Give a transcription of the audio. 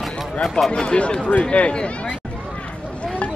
Grandpa, position 3, A.